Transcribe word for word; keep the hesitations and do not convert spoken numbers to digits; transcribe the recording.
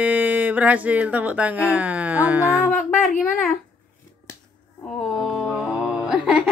Berhasil, tepuk tangan. Eh, Allahu Akbar gimana? Oh.